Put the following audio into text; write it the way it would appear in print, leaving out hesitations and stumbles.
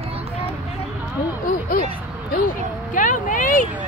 Ooh, ooh, ooh, ooh. Go, me!